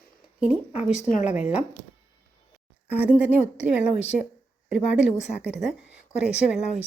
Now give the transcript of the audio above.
ഇനി ആവശ്യത്തിനുള്ള വെള്ളം. ആദ്യം തന്നെ ഒത്തിരി വെള്ളം ഒഴിച്ച് ഒരുപാട് ലൂസാക്കരുത്, കുറേശ്ശെ വെള്ളം ഒഴിച്ച്.